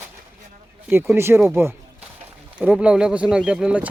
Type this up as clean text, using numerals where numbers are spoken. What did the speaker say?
1900 रोपं. रोप लावल्यापासून अगदी आपल्याला.